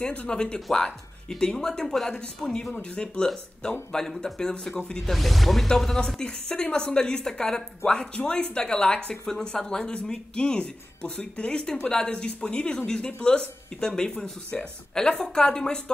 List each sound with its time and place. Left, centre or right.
0.0 s speech: left
2.8 s speech: centre
3.9 s speech: centre
5.1 s speech: centre